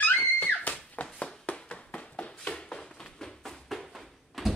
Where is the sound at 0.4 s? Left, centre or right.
Left.